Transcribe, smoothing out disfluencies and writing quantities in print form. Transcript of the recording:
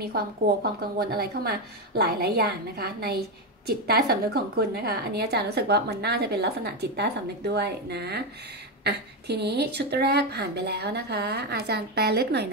มีความกลัวความกังวลอะไรเข้ามาหลายๆอย่างนะคะ ในจิตใต้สำนึกของคุณนะคะ อันนี้อาจารย์รู้สึกว่ามันน่าจะเป็นลักษณะจิตใต้สำนึกด้วยนะ อ่ะทีนี้ชุดแรกผ่านไปแล้วนะคะ อาจารย์แปลลึกหน่อย